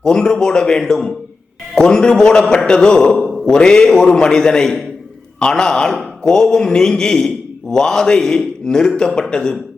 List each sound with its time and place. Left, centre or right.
0.0 s a man's voice: centre
3.1 s a sound: centre
3.4 s a man's voice: centre